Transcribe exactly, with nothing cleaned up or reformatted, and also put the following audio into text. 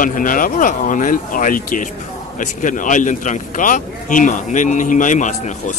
Հնարավոր է անել այլ կերպ, այսինքն այլ ընտրանք կա հիմա, հիմայի մասին է խոսքը։